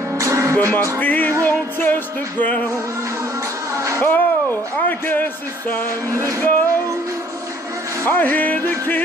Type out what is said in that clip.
But my feet won't touch the ground. Oh, I guess it's time to go. I hear the